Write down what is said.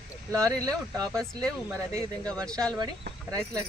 లారీలు లేవు, టాపర్స్ లేవు. మరి అదేవిధంగా వర్షాలు పడి రైతుల.